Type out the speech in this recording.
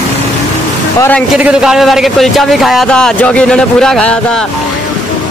और अंकित की दुकान में बैठ के कुलचा भी खाया था, जो कि इन्होंने पूरा खाया था।